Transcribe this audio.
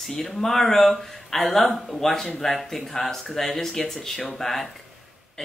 See you tomorrow. I love watching Blackpink House because I just get to chill back. I